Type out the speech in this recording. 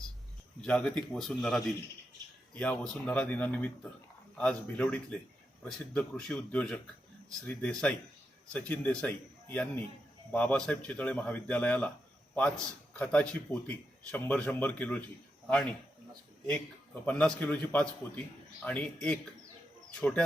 जागतिक वसुंधरा दिन. या वसुंधरा दिनानिमित्त आज भिलवडीतले प्रसिद्ध कृषी उद्योजक श्री देसाई, सचिन देसाई यांनी बाबासाहेब चितळे महाविद्यालयाला 5 खताची पोती 100-100 किलोची आणि एक 50 किलोची 5 पोती आणि एक छोट्या.